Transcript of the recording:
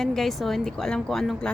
Yan guys, so hindi ko alam kung anong klase.